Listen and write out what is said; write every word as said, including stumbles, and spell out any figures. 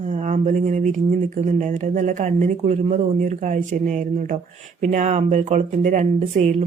ആമ്പലിങ്ങനെ വിരിഞ്ഞ് നിൽക്കുന്നുണ്ടായിരുന്നു. അത് നല്ല കണ്ണിന് കുളിർമ തോന്നിയ ഒരു കാഴ്ച തന്നെയായിരുന്നു കേട്ടോ. പിന്നെ ആ ആമ്പൽക്കുളത്തിന്റെ രണ്ട് സൈഡിലും.